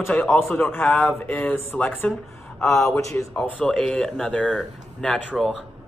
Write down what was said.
Which I also don't have is Silexan, which is also another natural